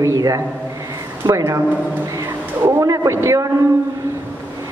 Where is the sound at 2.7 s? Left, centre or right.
Right.